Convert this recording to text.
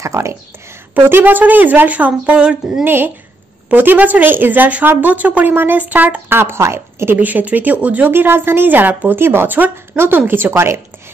করে। প্রতি বছরে ইসরায়েল সর্বোচ্চ পরিমাণে স্টার্ট আপ হয়। এটি বিশ্বের তৃতীয় উদ্যোগী রাজধানী যারা প্রতি বছর নতুন কিছু করে।